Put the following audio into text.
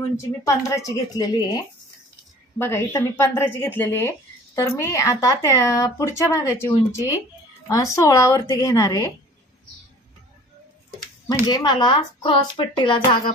उंची मी 15ची घेतलेली आहे. बघा इथं मी 15ची घेतलेली आहे. तर मी आता त्या पुढच्या भागाची उंची 16 वरती घेणार आहे, म्हणजे मला क्रॉस पट्टीला जागा.